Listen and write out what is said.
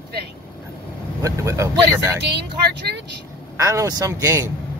Thing. What is it, a game cartridge? I don't know, some game.